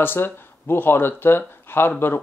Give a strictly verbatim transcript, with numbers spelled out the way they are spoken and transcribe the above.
Bu holatda har bir.